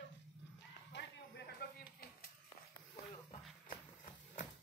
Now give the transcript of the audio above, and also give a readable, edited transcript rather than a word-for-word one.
पाणी पियो, बेटो।